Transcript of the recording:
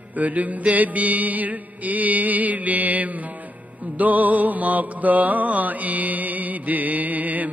Ölümde bir ilim, doğmakta ilim.